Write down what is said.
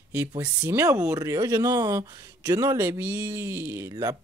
Y pues sí me aburrió, yo no le vi la